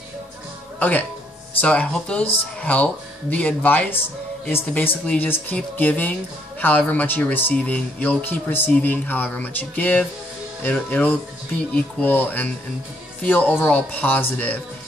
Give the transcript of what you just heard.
Okay, so I hope those help. The advice is to basically just keep giving however much you're receiving. You'll keep receiving however much you give. It'll be equal and feel overall positive.